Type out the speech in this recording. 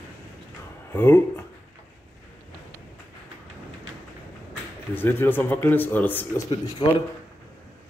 Oh. Ihr seht, wie das am Wackeln ist. Ah, das bin ich gerade.